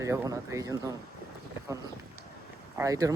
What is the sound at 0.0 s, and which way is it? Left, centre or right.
Speech, centre.